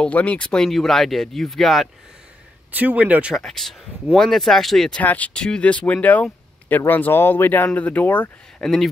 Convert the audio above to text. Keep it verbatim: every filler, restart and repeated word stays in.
Let me explain to you what I did. You've got two window tracks. One that's actually attached to this window. It runs all the way down to the door, and then you've